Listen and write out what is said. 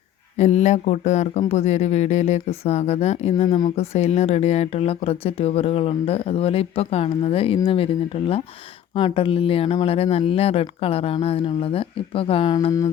എല്ലാ കൂട്ടുകാർക്കും പുതിയൊരു വീഡിയോയിലേക്ക് സ്വാഗതം. ഇന്ന് നമുക്ക് സെയിലിന് റെഡിയായിട്ടുള്ള കുറച്ച് ട്യൂബറുകളുണ്ട്. അതുപോലെ ഇപ്പോൾ കാണുന്നത് ഇന്ന് വിരിഞ്ഞിട്ടുള്ള വാട്ടർ ലില്ലിയാണ്. വളരെ നല്ല റെഡ് കളറാണ് അതിനുള്ളത്. ഇപ്പോൾ കാണുന്നത്.